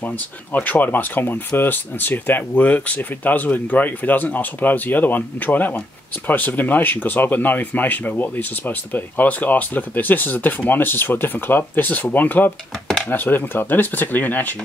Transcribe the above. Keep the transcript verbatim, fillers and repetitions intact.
ones. I'll try the most common one first and see if that works. If it does, then great. If it doesn't, I'll swap it over to the other one and try that one. It's a process of elimination because I've got no information about what these are supposed to be. I just got asked to look at this. This is a different one. This is for a different club. This is for one club, and that's for a different club. Now this particular unit actually